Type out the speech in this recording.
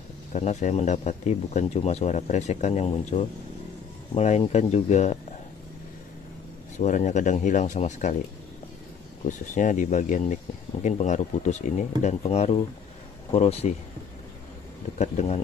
Karena saya mendapati bukan cuma suara kresekan yang muncul, melainkan juga suaranya kadang hilang sama sekali, khususnya di bagian mic. Mungkin pengaruh putus ini dan pengaruh korosi dekat dengan